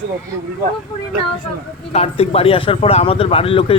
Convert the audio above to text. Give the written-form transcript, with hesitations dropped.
কার্তিক বাড়ি আসার পরে আমাদের বাড়ির লোকের।